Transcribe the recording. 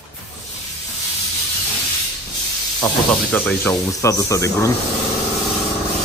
A fost aplicat aici un strat ăsta de grumi.